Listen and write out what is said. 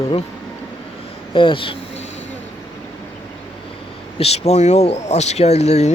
Evet. İspanyol askerlerinin.